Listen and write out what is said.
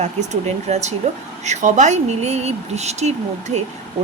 বাকি স্টুডেন্টরা ছিল, সবাই মিলে এই বৃষ্টির মধ্যে।